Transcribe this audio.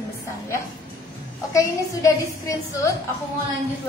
Besar ya. Oke, ini sudah di screenshot. Aku mau lanjut.